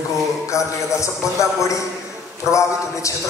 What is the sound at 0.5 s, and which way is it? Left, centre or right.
A man's voice, left.